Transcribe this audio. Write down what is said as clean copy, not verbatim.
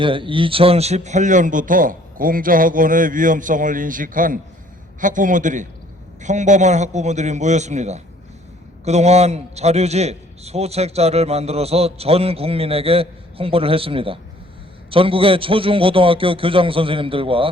2018년부터 공자학원의 위험성을 인식한 학부모들이, 평범한 학부모들이 모였습니다. 그동안 자료집, 소책자를 만들어서 전 국민에게 홍보를 했습니다. 전국의 초중고등학교 교장 선생님들과